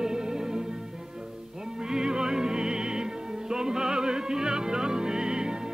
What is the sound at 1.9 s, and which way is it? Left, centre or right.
Music, centre.